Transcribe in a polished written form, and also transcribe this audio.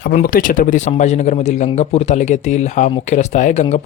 आपण बघतोय छत्रपती संभाजीनगरमधील गंगापूर तालुक्यातील हा मुख्य रस्ता आहे. गंगापूर.